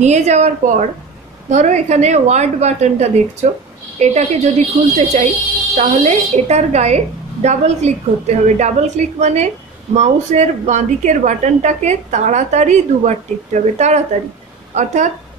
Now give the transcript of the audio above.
নিয়ে যাওয়ার পর ধরো এখানে ওয়ার্ড বাটনটা দেখছো, এটাকে যদি খুলতে চাই তাহলে এটার গায়ে ডাবল ক্লিক করতে হবে। ডাবল ক্লিক মানে মাউসের বাঁদিকের বাটনটাকে তাড়াতাড়ি দুবার টিপতে হবে, তাড়াতাড়ি, অর্থাৎ।